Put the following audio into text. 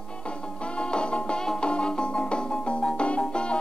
(no speech)